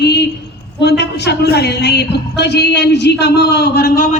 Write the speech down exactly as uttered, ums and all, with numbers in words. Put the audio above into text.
कोणत्या पक्षाकडून झालेलं नाही. फक्त जे आणि जी कामं वरणगावमध्ये.